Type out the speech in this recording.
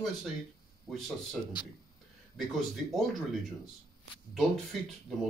Do I say it with such certainty? Because the old religions don't fit the modern.